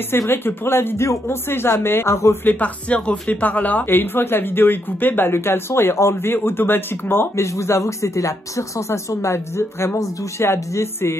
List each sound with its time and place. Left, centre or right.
0.3 s speech: left
2.4 s speech: left
7.5 s speech: left